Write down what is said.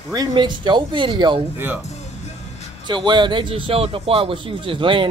Remixed your video. Yeah. To where they just showed the part where she was just laying